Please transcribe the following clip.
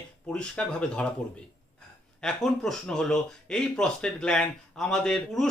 পরিষ্কারভাবে ধরা পড়বে। এখন প্রশ্ন হলো, এই প্রস্টেট গ্ল্যান্ড আমাদের পুরুষ